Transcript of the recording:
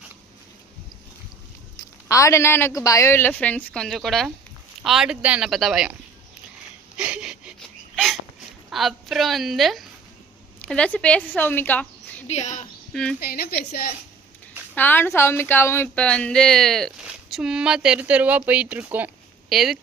ஆடுனா எனக்கு பயம் இல்லை ஃப்ரெண்ட்ஸ், கொஞ்சம் கூட. ஆடுக்கு தான் என்ன பார்த்தா பயம். அப்புறம் வந்து ஏதாச்சும் பேச சௌமிகா. அப்படியா? ம். என்ன பேச? நானும் சௌமிகாவும் இப்போ வந்து சும்மா தெரு தெருவாக போயிட்டுருக்கோம். எதுக்கு?